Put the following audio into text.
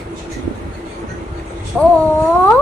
O.